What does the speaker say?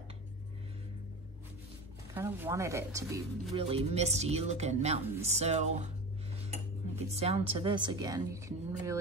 Kind of wanted it to be really misty looking mountains, so when it gets down to this again, you can really